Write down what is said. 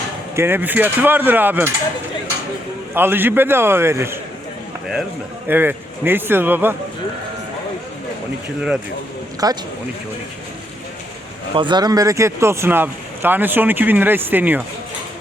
Gene bir fiyatı vardır abim. Alıcı bedava verir. Değil mi? Evet. Ne istiyoruz baba? 12 lira diyor. Kaç? 12 12. Pazarın bereketli olsun abi. Tanesi 12 bin lira isteniyor.